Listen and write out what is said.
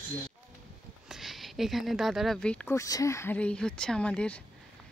এখানে দাদারা ওয়েট করছে, আর এই হচ্ছে আমাদের।